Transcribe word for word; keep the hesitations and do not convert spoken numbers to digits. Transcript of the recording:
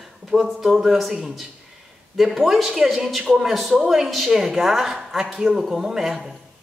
O ponto todo é o seguinte. Depois que a gente começou a enxergar aquilo como merda,